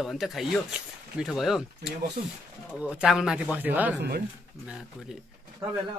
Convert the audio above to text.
भन्थ्यो, खाइयो, मिठो भयो। यहाँ बसौँ। अब चामल माथि बस्दै घर। माकुरी। तपाईँहरूलाई।